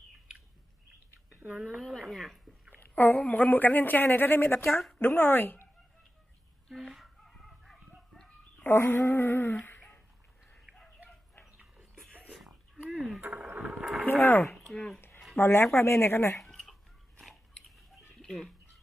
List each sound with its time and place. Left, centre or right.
1.3 s speech: right
1.8 s speech: centre
2.9 s a sound: left
3.3 s speech: left
6.7 s chicken: centre
8.6 s speech: left
9.7 s a sound: left
12.9 s speech: centre
14.0 s speech: left
14.4 s speech: centre
15.3 s speech: left
16.4 s a sound: centre
17.2 s biting: centre
18.1 s a sound: centre